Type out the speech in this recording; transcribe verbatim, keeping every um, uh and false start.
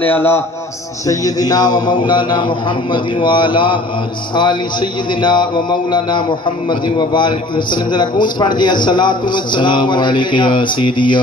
अला सय्यिदिना व मौलाना मुहम्मद व अला आलि सय्यिदिना व मौलाना मुहम्मद व बारिक वसल्लम। जरा गूंज पढ़ जी। अस्सलातु वस्सलामु अलैका या सय्यिदी।